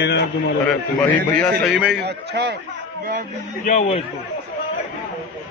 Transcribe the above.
अरे भाई भैया सही में। अच्छा क्या हुआ इसको?